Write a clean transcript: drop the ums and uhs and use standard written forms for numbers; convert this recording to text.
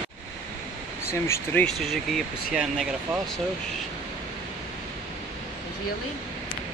Somos turistas aqui a passear em Niagara Falls hoje. Is he ali?